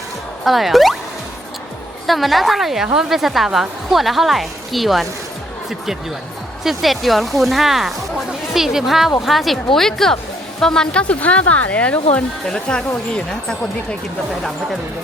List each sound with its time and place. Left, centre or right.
0.4 s a woman's voice: centre
2.0 s a woman's voice: centre
6.7 s a woman's voice: centre